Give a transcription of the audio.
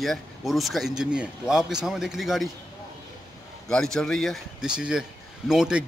है और उसका इंजन नहीं है। तो आपके सामने देख ली गाड़ी, गाड़ी चल रही है। This is a not a।